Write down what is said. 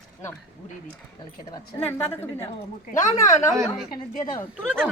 না, ঘুরিয়ে দিই, তাহলে খেতে পারছে না। নেন, বাঁধাকপি নেন। না না না। এখানে দিয়ে দাও। তুলে দেন।